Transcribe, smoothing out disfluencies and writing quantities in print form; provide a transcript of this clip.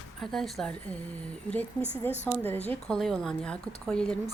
Arkadaşlar üretmesi de son derece kolay olan yakut kolyelerimiz.